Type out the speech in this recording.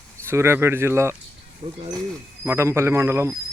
సూర్యాపేట జిల్లా మఠంపల్లి మండలం.